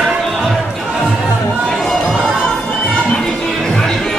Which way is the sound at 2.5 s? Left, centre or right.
Centre.